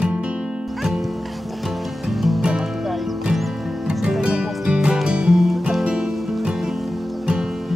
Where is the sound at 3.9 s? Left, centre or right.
Centre.